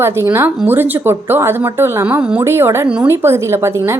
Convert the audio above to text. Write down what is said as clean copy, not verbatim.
பார்த்தீங்கன்னா முறிஞ்சு கொட்டும். அது மட்டும் இல்லாமல் முடியோட நுனி பகுதியில் பார்த்தீங்கன்னா.